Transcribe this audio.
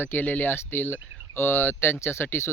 केलेले असतील त्यांच्यासाठी.